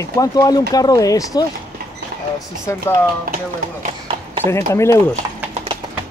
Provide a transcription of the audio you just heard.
¿Cuánto vale un carro de estos? 60.000 euros. 60.000 euros.